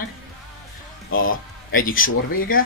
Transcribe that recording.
A egyik sor vége.